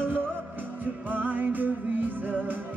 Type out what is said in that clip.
Look to find a reason.